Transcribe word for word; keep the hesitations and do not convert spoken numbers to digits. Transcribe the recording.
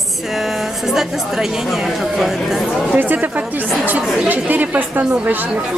Создать настроение какое-то. То есть это фактически четыре постановочных.